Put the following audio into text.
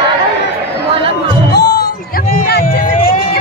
पूरा अच्छे से देखेंगे।